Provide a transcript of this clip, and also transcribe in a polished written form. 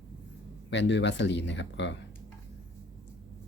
แว่นด้วยวัสลีนนะครับก็